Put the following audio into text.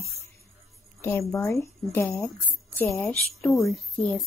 Table, desk, chair, stool.